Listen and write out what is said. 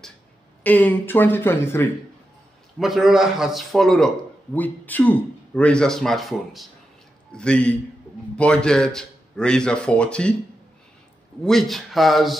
In 2023, Motorola has followed up with two Razr smartphones, the budget Razr 40, which has